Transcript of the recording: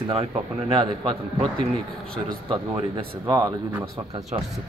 Da nam ipak neadekvatan protivnik, što je rezultat govori 10-2, ali ljudima svaka čast što se.